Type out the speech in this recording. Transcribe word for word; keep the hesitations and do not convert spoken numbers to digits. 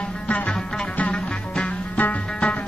(no speech)